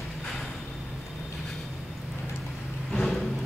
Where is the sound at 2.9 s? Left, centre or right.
Centre.